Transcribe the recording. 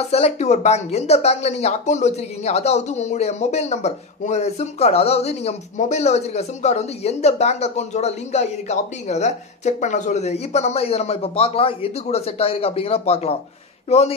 Select your bank, எந்த பேங்க்ல நீங்க அக்கௌண்ட் வச்சிருக்கீங்க, அதாவது உங்களுடைய மொபைல் நம்பர், உங்க சிம் கார்டு, அதாவது நீங்க மொபைல்ல வச்சிருக்க சிம் கார்டு வந்து எந்த பேங்க் அக்கௌண்ட்ஸோட லிங்க் ஆகிருக்கு அப்படிங்கிறத செக் பண்ண சொல்லுது. இப்போ நம்ம இதை நம்ம இப்போ பார்க்கலாம், எது கூட செட் ஆயிருக்கு அப்படிங்கிறத பார்க்கலாம். இப்போ வந்து